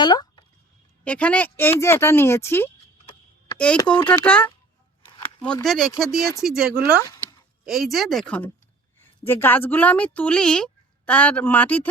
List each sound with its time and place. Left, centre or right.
0.0 s a sound: centre
1.0 s speech: centre
5.0 s a sound: centre
5.5 s speech: centre
6.6 s speech: right
7.6 s speech: centre